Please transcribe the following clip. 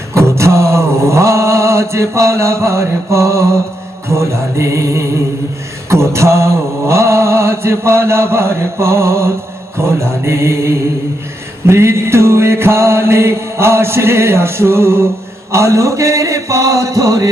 কোথাও আজ পালাবার পথ খোলা নেই, কোথাও আজ পালাবার পথ খোলা নেই। মৃত্যু এখানে আসলে আসুক, আলোকের পাথর।